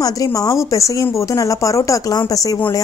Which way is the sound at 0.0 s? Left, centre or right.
Left.